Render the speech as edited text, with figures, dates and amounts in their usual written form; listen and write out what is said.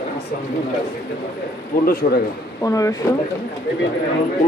1500 টাকা। 1500।